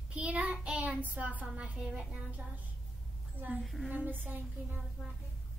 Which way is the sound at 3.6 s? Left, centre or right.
Centre.